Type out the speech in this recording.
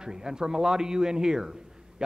And from a lot of you in here.